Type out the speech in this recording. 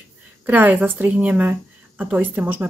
Kraje zastrihneme a to isté môžeme.